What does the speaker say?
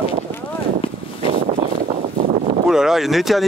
Oh là là, il y a une éternité.